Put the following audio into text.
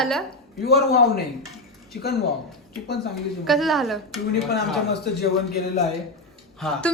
झालं? Your wow नाही, chicken वाव. तू पण चांगली. कसं झालं? पिवणी पण आमच्या मस्त जेवण केलेलं आहे. हा.